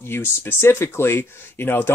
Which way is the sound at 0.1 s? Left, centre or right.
Left.